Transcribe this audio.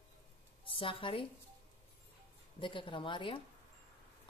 Ζάχαρη 10 γραμμάρια.